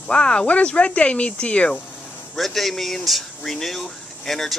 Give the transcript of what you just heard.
Wow, what does Red Day mean to you? Red Day means renew, energize.